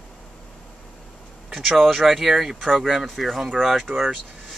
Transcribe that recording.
Controls right here. You program it for your home garage doors.